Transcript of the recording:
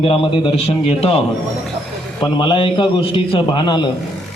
मंदिरामध्ये दर्शन घेतो आहोत, पण मला एका गोष्टीचं भान आलं.